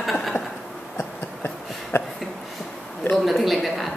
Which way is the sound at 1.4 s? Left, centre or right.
Left.